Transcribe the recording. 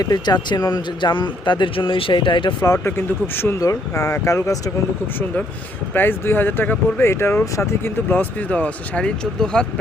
টাইপের চাচ্ছেন জাম, তাদের জন্য এই শাড়িটা। এটা ফ্লাওয়ারটা কিন্তু খুব সুন্দর, কারুকাজটা কিন্তু খুব সুন্দর। প্রাইস 2000 টাকা পড়বে। এটারও সাথে কিন্তু ব্লাউজ পিস দেওয়া আছে। শাড়ি 14 হাত।